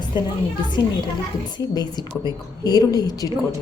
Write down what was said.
ನಾನು ಬಿಸಿ ನೀರಲ್ಲಿ ಕುದಿಸಿ ಬೇಯಿಸಿಟ್ಕೋಬೇಕು. ಈರುಳ್ಳಿ ಹೆಚ್ಚಿಟ್ಕೊಂಡು.